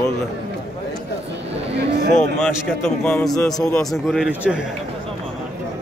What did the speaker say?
Bo'ldi. Xo'p, mana shu katta buqamizni savdosini ko'raylikchi.